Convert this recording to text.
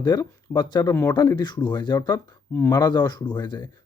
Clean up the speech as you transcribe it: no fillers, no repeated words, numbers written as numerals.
বাচ্চার মর্টালিটি শুরু হয়ে যায়, অর্থাৎ মারা যাওয়া শুরু হয়ে যায়।